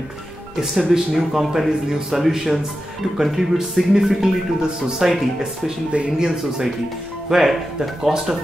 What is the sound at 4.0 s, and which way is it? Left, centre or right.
Speech, centre.